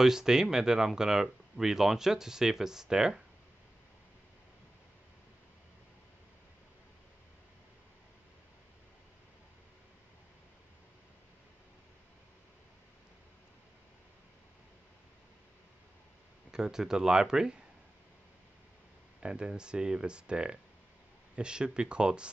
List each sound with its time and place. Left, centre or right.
0.0 s speech: centre
16.5 s speech: centre
19.2 s speech: centre